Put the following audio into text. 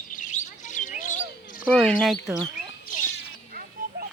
কই নাই তো।